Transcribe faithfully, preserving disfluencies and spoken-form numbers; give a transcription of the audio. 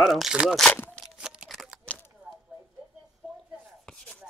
Good luck.